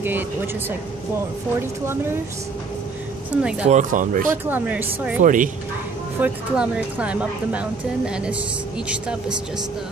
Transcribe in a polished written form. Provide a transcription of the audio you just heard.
Gate, which is like 40 kilometers, something like that. 4 kilometers. 4 kilometers, sorry. 40. 4 kilometer climb up the mountain, and it's each step is just a